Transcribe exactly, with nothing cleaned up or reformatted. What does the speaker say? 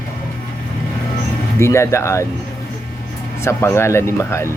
Dinadaan sa pangalan ni Mahal.